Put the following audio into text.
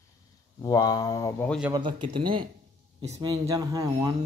वाह, बहुत ज़बरदस्त। कितने इसमें इंजन हैं? 1।